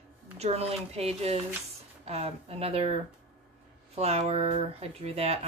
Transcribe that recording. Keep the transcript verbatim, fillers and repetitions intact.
Journaling pages, um, another flower, I drew that.